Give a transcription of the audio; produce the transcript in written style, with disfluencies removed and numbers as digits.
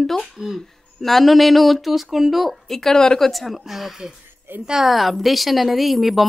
నన్ను నేను చూసుకుంటూ ఇక్కడ వరకు వచ్చాను. ఓకే, ఎంత అప్డేషన్ అనేది మీ బొమ్మ.